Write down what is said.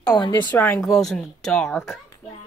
Oh, and this Ryan glows in the dark. Yeah.